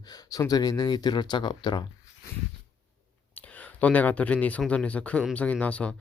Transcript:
성전에 능히 들어갈 자가 없더라. 또 내가 들으니 성전에서 큰 음성이 나서.